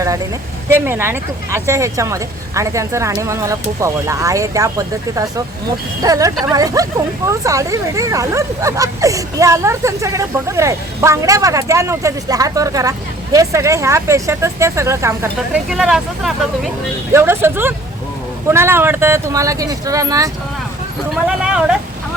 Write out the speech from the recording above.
रडाडीने ते मेन आणि तू अशा ह्याच्यामध्ये आणि त्यांचं राहणीमान मला खूप आवडलं आहे. त्या पद्धतीत असं मोठं लट माझ्या कुंकू साडी बिडी घालून मी आल्यावर त्यांच्याकडे बघत राहील. बांगड्या बघा, त्या नव्हत्या दिसल्या, हात वर करा. हे सगळे ह्या पेशातच ते सगळं काम करतात. रेग्युलर असंच राहता तुम्ही एवढं सजून? कुणाला आवडतं, तुम्हाला की मिस्टरांना? तुम्हाला नाही आवडत?